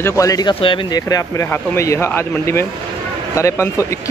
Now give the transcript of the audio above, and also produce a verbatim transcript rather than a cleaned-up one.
जो क्वालिटी का सोयाबीन देख रहे हैं आप मेरे हाथों में, यह आज मंडी में तिरपन सौ इक्कीस।